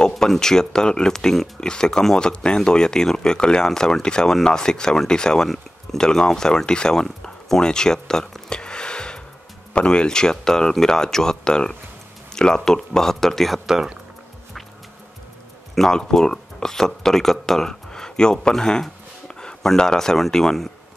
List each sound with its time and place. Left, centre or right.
0.2 s speech: centre
8.5 s a sound: centre
9.8 s speech: centre
15.7 s speech: centre